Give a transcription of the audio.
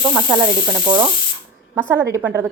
இப்போ மசாலா ரெடி பண்ண போகிறோம். மசாலா ரெடி பண்ணுறதுக்கு.